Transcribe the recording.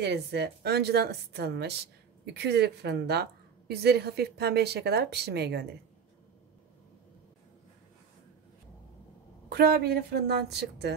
Kurabiyelerinizi önceden ısıtılmış 200 derece fırında üzeri hafif pembeleşene kadar pişirmeye gönderin. Kurabiyelerim fırından çıktı.